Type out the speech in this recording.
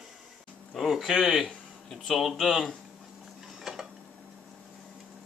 Okay, it's all done.